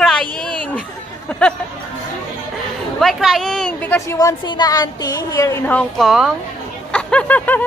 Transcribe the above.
Crying? Why crying? Because you won't see na auntie here in Hong Kong?